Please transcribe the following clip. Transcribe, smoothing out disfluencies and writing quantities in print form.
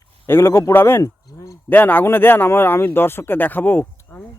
এগুলোকে পোড়াবেন? দেন আগুনে দেন, আমি দর্শককে দেখাবো। আমি।